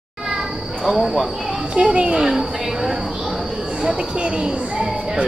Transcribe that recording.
I want one. Kitty! Another kitty.